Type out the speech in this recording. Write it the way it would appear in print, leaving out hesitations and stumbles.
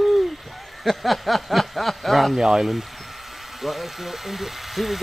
Round the island. Right, let's go into. See, we